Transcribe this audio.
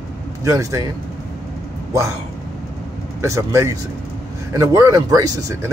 You understand? Wow. That's amazing. And the world embraces it. And